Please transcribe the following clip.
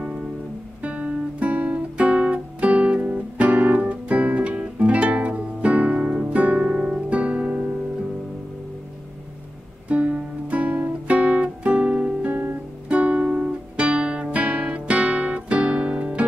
(no speech)